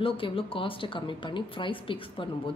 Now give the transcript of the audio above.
எவ்வளோக்கு எவ்வளோ காஸ்ட்டை கம்மி பண்ணி ப்ரைஸ் ஃபிக்ஸ் பண்ணும்போது.